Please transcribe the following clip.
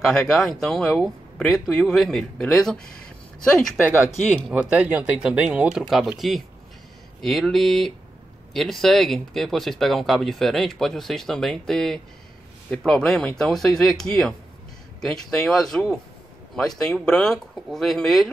Carregar, então é o preto e o vermelho, beleza? Se a gente pegar aqui, eu até adiantei também um outro cabo aqui, ele segue, porque vocês pegar um cabo diferente, pode vocês também ter problema. Então vocês veem aqui, ó, que a gente tem o azul, mas tem o branco, o vermelho.